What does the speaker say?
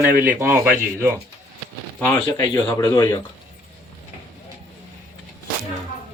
બનાવેલી પાવ ભાજી. જો, પાવ શેકાઈ ગયો છે આપણે, જો એક. હા.